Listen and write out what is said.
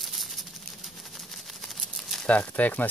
Так як на